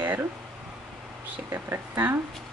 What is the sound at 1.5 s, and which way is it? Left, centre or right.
Speech, right.